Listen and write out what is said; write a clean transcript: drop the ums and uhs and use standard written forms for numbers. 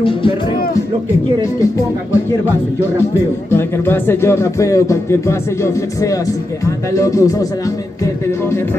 Un perreo. Lo que quieres que ponga cualquier base, yo rapeo. Cualquier base yo rapeo, cualquier base yo flexeo. Así que anda loco, no solamente te debo de.